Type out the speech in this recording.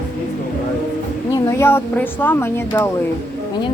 Есть на украинском. Ні, ну я от прийшла, мені дали. Мені.